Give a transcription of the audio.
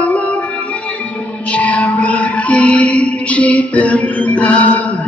Cherokee, Cheap.